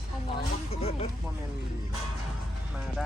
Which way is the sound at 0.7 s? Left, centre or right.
Centre.